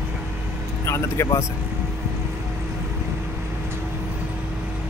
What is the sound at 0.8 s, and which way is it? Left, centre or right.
Speech, left.